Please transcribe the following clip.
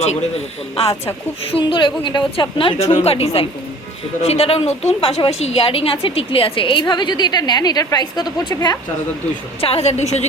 আচ্ছা, খুব সুন্দর। এবং এটা হচ্ছে আপনার ঝুমকা ডিজাইন, সেটাও নতুন, পাশাপাশি ইয়ারিং আছে, টিকলি আছে। এইভাবে যদি এটা নেন, এটার প্রাইস কত পড়ছে ভাইয়া? 4200। 4200।